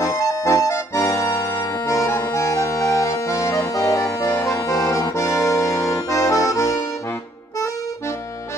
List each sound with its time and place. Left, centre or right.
0.0 s music: left